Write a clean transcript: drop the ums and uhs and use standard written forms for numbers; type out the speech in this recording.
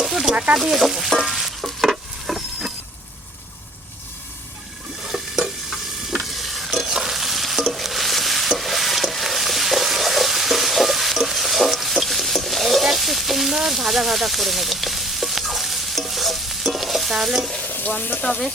একটু ঢাকা দিয়ে দেবো। এটা একটু সুন্দর ভাজা ভাজা করে নেব, তাহলে গন্ধটা বেশ।